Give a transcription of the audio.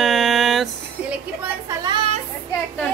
El equipo de ensaladas.